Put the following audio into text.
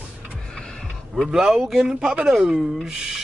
We're vlogging Papa Doge.